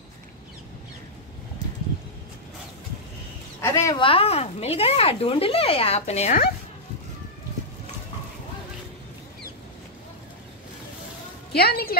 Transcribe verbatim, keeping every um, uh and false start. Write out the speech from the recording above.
अरे वाह, मिल गया, ढूंढ लिया आपने। हाँ, क्या निकला?